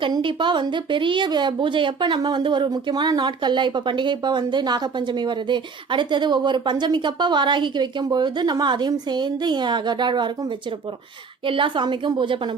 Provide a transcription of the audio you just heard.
கண்டிப்பாக வந்து பெரிய பூஜையப்போ நம்ம வந்து ஒரு முக்கியமான நாட்களில், இப்போ பண்டிகை இப்போ வந்து நாகப்பஞ்சமி வருது, அடுத்தது ஒவ்வொரு பஞ்சமிக்கப்போ வாராகிக்கு வைக்கும்பொழுது நம்ம அதையும் சேர்ந்து கருடாழ்வாருக்கும் வச்சிட போகிறோம். எல்லா சாமிக்கும் பூஜை பண்ணும்.